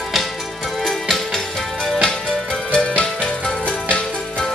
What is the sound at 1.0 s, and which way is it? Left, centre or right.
Music, centre.